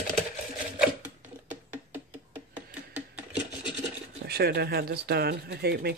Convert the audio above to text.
I should have had this done. I hate making